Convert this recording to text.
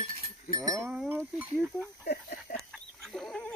Ah, chiquita.